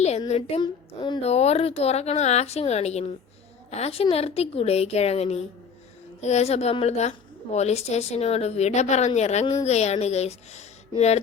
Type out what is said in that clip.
എന്നിട്ടും door തുറക്കണ action കാണിക്കണം. Action നിർത്തിക്കൂടെ ഈ കിഴങ്ങന് ഗൈസ്? അപ്പോൾ നമ്മളിതാ പോലീസ് സ്റ്റേഷനോട് വിട പറഞ്ഞിറങ്ങുകയാണ് ഗൈസ്. ഇനി.